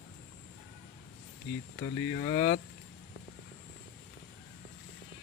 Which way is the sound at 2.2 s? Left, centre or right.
Left.